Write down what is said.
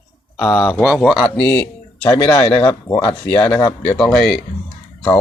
หัวอัดนี้ใช้ไม่ได้นะครับ หัวอัดเสียนะครับ เดี๋ยวต้องให้เขา